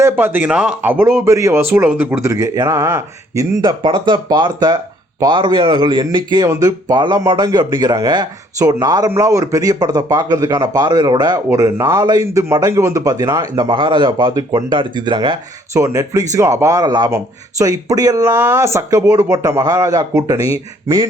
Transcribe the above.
பார்த்தீங்கன்னா அவ்வளோ பெரிய வசூலை வந்து கொடுத்துருக்கு. ஏன்னா இந்த படத்தை பார்த்த பார்வையாளர்கள் எண்ணிக்கையே வந்து பல மடங்கு அப்படிங்கிறாங்க. ஸோ நார்மலாக ஒரு பெரிய படத்தை பார்க்கறதுக்கான பார்வையாளரோட ஒரு 4-5 மடங்கு வந்து பார்த்தீங்கன்னா இந்த மகாராஜாவை பார்த்து கொண்டாடி தீர்த்துறாங்க. ஸோ நெட்ஃப்ளிக்ஸுக்கும் அபார லாபம். ஸோ இப்படியெல்லாம் சக்கபோர்டு போட்ட மகாராஜா கூட்டணி மீண்டும்.